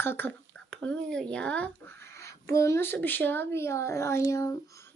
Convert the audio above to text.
Kapanmıyor ya. Bu nasıl bir şey abi ya? Ayağım.